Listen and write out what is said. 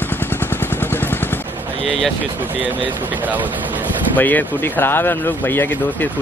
ये यश की स्कूटी है, मेरी स्कूटी ख़राब हो चुकी है। भैया स्कूटी ख़राब है, हम लोग भैया के दोस्त की।